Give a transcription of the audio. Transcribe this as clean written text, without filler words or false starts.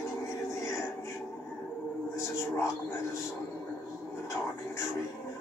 Taking me to the edge. This is rock medicine, the talking tree.